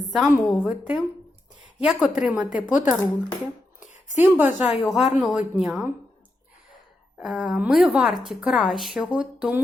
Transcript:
Замовити, як отримати подарунки. Всім бажаю гарного дня. Ми варті кращого, тому.